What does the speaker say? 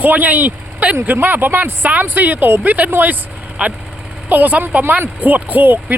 ค่อใหญ่เต้นขึ้นมาประมาณ 3-4 โต มีแต่หน่วยโตส่ำประมาณขวดโค้กพี่